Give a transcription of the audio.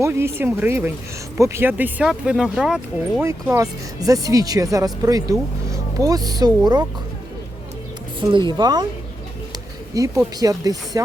По 8 гривень, по 50 виноград. Ой, клас. Засвічує, зараз пройду. По 40 слива і по 50.